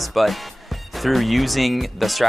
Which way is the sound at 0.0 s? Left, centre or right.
Centre.